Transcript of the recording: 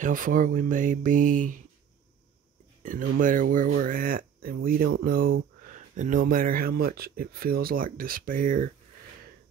How far we may be, and no matter where we're at, and we don't know, and no matter how much it feels like despair,